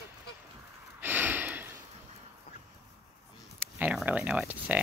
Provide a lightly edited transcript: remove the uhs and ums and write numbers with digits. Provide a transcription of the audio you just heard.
I don't really know what to say.